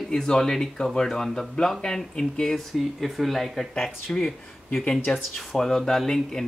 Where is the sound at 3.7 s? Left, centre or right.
Centre.